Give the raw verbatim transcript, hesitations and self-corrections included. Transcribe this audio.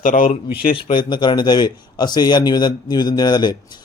स्तरावर विशेष प्रयत्न करण्यात यावे, असे या निवेदन निवेदन देण्यात आले.